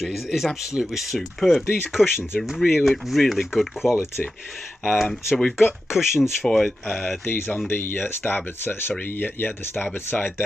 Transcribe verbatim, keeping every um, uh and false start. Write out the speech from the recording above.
Is, is absolutely superb. These cushions are really, really good quality. Um, so we've got cushions for uh, these on the uh, starboard side, sorry, yeah, yeah, the starboard side there.